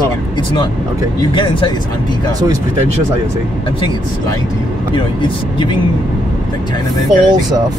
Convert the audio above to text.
It's not. Okay. You get inside, it's auntie car. So it's pretentious, are you saying? I'm saying it's lying to you. You know, it's giving like Chinaman false.